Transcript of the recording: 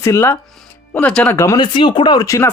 ಒಂದಷ್ಟು ಜನ ಗಮನಿಸಿಯೂ ಕೂಡ ಅವರು ಚೀನಾ.